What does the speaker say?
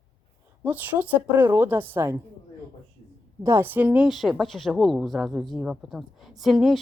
Ну, що це природа, Сань? Він вже його почти з'їв. Да, сильнейший, бачиш, голову зразу з'їв, а потім сильнейший.